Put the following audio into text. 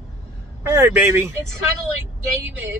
All right, baby. It's kind of like David.